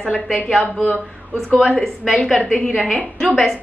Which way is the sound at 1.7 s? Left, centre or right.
Centre.